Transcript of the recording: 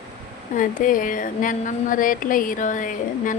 అయితే నిన్నున్న రేట్లో ఈరోజు నిన్న.